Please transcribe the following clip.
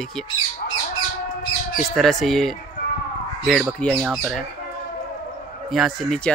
देखिए किस तरह से ये भेड़ बकरियां यहाँ पर है। यहाँ से नीचे।